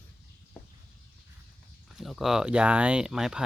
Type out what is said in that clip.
แล้วก็ย้ายไม้ไผ่